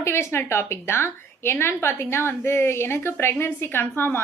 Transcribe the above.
Motivational topic தான். என்னன்னு பார்த்தீங்கன்னா வந்து எனக்கு ப்ரெக்னென்சி கன்ஃபார்ம்.